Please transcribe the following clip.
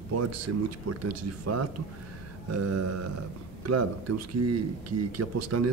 Pode ser muito importante de fato. Claro, temos que apostar.